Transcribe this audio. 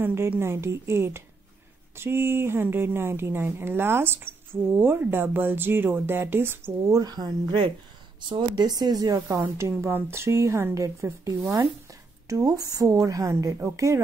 398, 399 and last 400, that is 400. So this is your counting from 351 to 400. Okay,